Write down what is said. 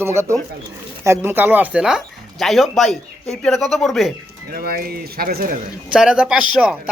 একদম কালো আসছে না। যাই হোক ভাই, এই পেয়ারা কত পড়বে? এটা ভাই 4500। 4500।